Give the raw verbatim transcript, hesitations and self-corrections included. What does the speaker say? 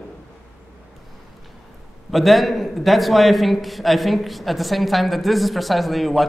But then that's why I think, I think at the same time that this is precisely what